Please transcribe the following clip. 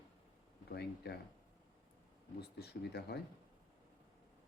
ড্রয়িংটা বুঝতে সুবিধা হয়।